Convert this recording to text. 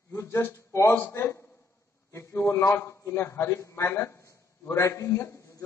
You just pause them. If you were not in a hurried manner, you are writing here, you